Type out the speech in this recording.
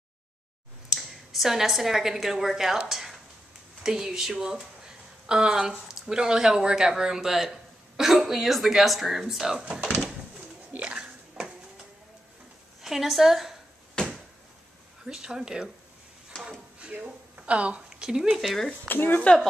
So Nessa and I are gonna go work out, the usual. We don't really have a workout room, but we use the guest room, so yeah. Hey Nessa, who are you talking to? You. Oh, can you do me a favor? Can you move that ball?